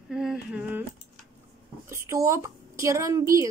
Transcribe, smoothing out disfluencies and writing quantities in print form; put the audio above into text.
Угу. Стоп, керамбит.